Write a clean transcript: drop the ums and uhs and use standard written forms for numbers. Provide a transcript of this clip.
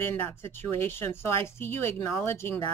in that situation. So I see you acknowledging that.